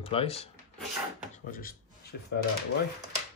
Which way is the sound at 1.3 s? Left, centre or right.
Left.